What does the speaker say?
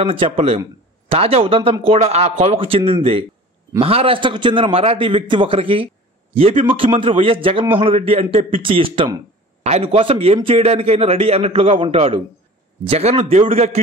చెప్పలేం. తాజా ఉదంతం కూడా ఆ కోవకు చెందిందే. మహారాష్ట్రకు చెందిన మరాఠీ వ్యక్తి ఒకరికి ఏపీ ముఖ్యమంత్రి వైఎస్ జగన్మోహన్ రెడ్డి అంటే పిచ్చి ఇష్టం. ఆయన కోసం ఏం చేయడానికైనా రెడీ అన్నట్లుగా ఉంటాడు. జగన్ను దేవుడిగా.